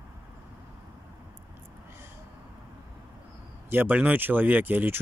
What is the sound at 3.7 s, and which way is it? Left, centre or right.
Speech, right.